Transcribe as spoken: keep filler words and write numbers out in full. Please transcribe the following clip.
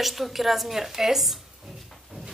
Штуки размер S.